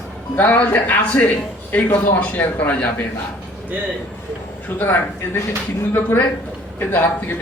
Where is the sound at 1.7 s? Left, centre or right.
Left.